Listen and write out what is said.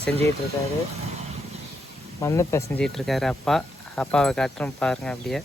செஞ்சுக்கிட்டு இருக்காரு. மண் பிசைஞ்சிக்கிட்டு இருக்காரு அப்பா. அப்பாவை காட்டுறோம் பாருங்க அப்படியே.